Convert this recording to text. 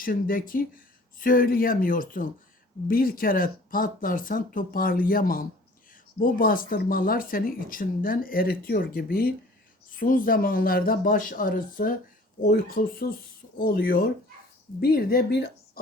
İçindeki söyleyemiyorsun. Bir kere patlarsan toparlayamam. Bu bastırmalar seni içinden eritiyor gibi. Son zamanlarda baş ağrısı, uykusuz oluyor. Bir de bir